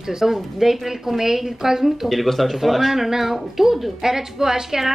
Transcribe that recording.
Eu dei pra ele comer e ele quase vomitou. Ele gostava de chocolate? Mano, não. Tudo. Era tipo, acho que era